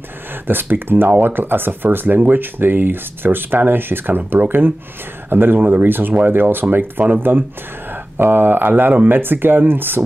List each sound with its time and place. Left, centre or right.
0.5 s speech: right